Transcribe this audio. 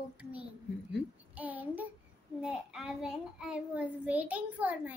Opening. And when I was waiting for my